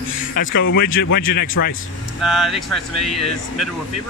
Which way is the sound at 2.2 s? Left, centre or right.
Centre.